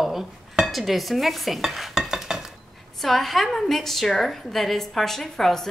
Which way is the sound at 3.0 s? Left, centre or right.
Centre.